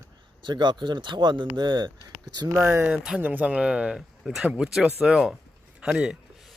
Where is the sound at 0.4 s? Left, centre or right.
Right.